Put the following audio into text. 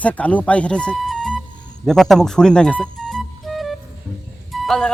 কালু পাই হেঁটেছে, ব্যাপারটা মোক শুনি না গেছে।